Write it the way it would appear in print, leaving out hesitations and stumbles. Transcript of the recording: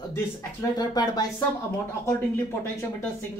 This accelerator pad by some amount. Accordingly, potentiometer signal.